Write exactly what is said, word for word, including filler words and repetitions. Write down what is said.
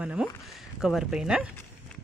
మనము కవర్ పైన.